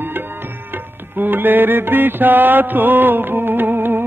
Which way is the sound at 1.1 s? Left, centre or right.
Right.